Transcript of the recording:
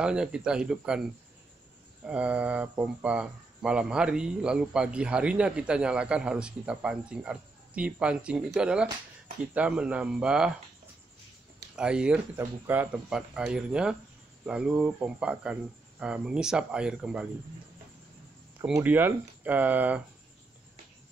Misalnya kita hidupkan pompa malam hari, lalu pagi harinya kita nyalakan, harus kita pancing. Arti pancing itu adalah kita menambah air, kita buka tempat airnya, lalu pompa akan mengisap air kembali. Kemudian